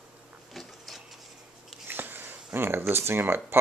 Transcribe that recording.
I'm gonna have this thing in my pocket.